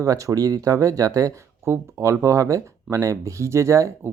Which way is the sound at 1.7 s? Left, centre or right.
Right.